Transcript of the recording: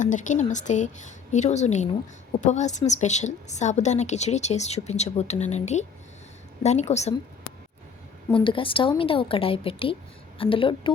అందరికీ నమస్తే. ఈరోజు నేను ఉపవాసం స్పెషల్ సాబుదానా కిచిడి చేసి చూపించబోతున్నానండి. దానికోసం ముందుగా స్టవ్ మీద ఒక కడాయి పెట్టి అందులో 2